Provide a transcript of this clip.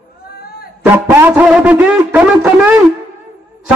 त्या 5 हजारापैकी कमीत कमी.